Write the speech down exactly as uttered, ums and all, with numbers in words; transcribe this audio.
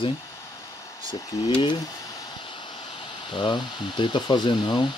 Hein? Isso aqui, tá? Não tenta fazer não.